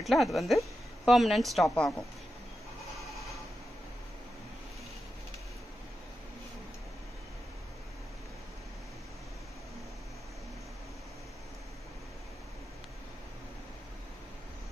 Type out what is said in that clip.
அது வந்து permanent stop ஆகும்.